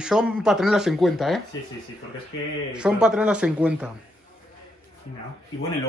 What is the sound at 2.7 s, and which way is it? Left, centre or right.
Speech, centre.